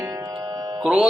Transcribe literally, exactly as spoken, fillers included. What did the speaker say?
Grow.